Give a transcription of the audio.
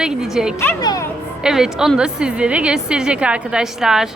Gidecek. Evet. Evet, onu da sizlere gösterecek arkadaşlar.